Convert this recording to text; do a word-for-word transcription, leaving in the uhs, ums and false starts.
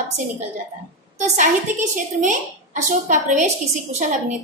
से निकल जाता है। तो साहित्य के क्षेत्र में अशोक का प्रवेश किसी कुशल अभिनेता।